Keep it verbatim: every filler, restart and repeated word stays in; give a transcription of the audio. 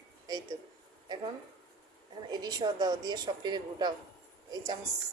এই তো এখন এখন এডি সহ দাও, দিয়ে সব টেনে গুটাও। এই চামচ।